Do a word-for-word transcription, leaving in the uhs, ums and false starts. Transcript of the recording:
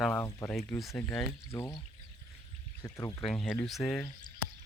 તળાવ ભરાઈ ગયું છે ગાય, જો ક્ષેત્ર ઉપર હેડ્યું છે.